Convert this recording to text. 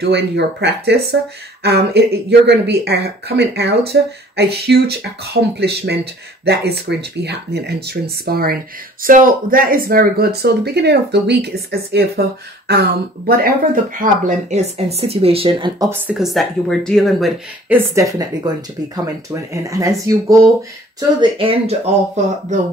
doing your practice, you're going to be coming out a huge accomplishment that is going to be happening and transpiring. So that is very good. So the beginning of the week is as if whatever the problem is and situation and obstacles that you were dealing with is definitely going to be coming to an end. And as you go to the end of the